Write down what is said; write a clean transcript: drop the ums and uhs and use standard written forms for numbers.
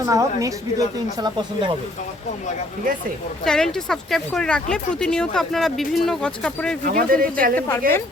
না হোক, নেক্সট ভিডিওতে ইনশাল্লাহ পছন্দ হবে, ঠিক আছে? চ্যানেলটি সাবস্ক্রাইব করে রাখলে প্রতিনিয়ত আপনারা বিভিন্ন গজ কাপড়ের ভিডিও কিন্তু দেখতে পারবেন।